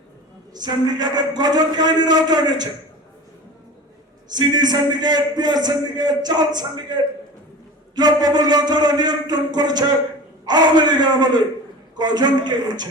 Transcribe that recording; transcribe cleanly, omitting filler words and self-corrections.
সিন্ডিকেটের কজনকে আইনের আওতায় এনেছে? চিনি সিন্ডিকেট, পেঁয়াজ সিন্ডিকেট, চাল সিন্ডিকেট, দ্রব্যমূল্য যারা নিয়ন্ত্রণ করেছে আওয়ামী লীগের আমলে, কজনকে এনেছে?